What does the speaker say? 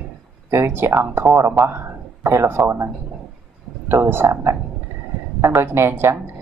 គឺជាអង្គធម៌របស់ telephone ហ្នឹងទូរស័ព្ទហ្នឹងនឹងដូចគ្នាអញ្ចឹង។